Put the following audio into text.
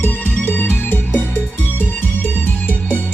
(no speech)